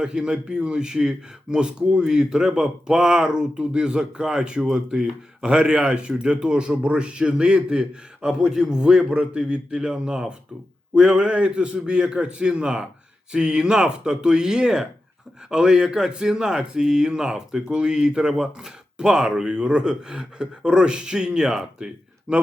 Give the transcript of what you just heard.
І на півночі Московії треба пару туди закачувати гарячу для того, щоб розчинити, а потім вибрати відтіля нафту. Уявляєте собі, яка ціна цієї нафта то є, але яка ціна цієї нафти, коли її треба парою розчиняти? На